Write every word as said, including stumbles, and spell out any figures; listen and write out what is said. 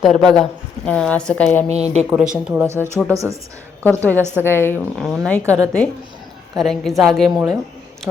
तर बघा, असं काही आम्ही डेकोरेशन थोडंसं छोटंसंच करतो आहे, जास्त काही नाही करत आहे, कारण की जागेमुळे.